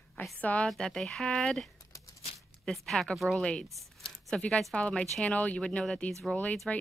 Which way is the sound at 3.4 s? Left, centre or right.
Centre.